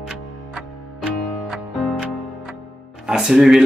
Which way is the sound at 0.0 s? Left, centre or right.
Centre.